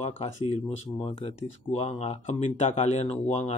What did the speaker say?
Gua kasih ilmu semua gratis, gua nggak minta kalian uang.